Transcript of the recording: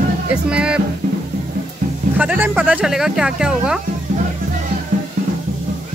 इसमें खाते टाइम पता चलेगा क्या क्या होगा।